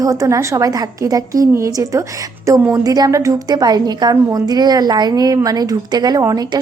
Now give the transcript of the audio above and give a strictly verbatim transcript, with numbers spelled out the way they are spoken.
হতো না, সবাই ধাক্কিয়ে ধাক্কিয়ে নিয়ে যেত। তো মন্দিরে আমরা ঢুকতে পারিনি, কারণ মন্দিরের লাইনে মানে ঢুকতে গেলে অনেকটা।